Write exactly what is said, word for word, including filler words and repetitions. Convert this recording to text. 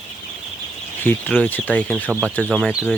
Hit রয়েছে, তাই এখানে সব বাচ্চা জমায়েত রয়েছে।